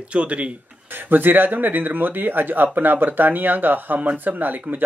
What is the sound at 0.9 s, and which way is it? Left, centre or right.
Speech, right.